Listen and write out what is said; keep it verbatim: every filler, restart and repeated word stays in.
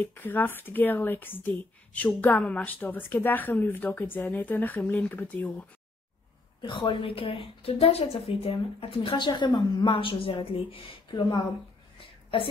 Craft Girl X D, שהוא גם ממש טוב, אז כדאי לכם לבדוק את זה, אני אתן לכם לינק בתיאור. בכל מקרה, תודה שצפיתם, התמיכה שלכם ממש עוזרת לי, כלומר,